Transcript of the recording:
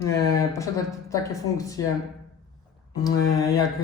Posiada takie funkcje jak